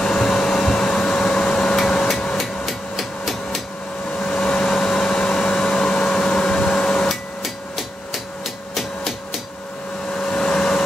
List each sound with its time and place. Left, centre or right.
0.0 s vacuum cleaner: centre
2.3 s hammer: centre
4.1 s hair dryer: centre
7.1 s hammer: centre
10.1 s a sound: left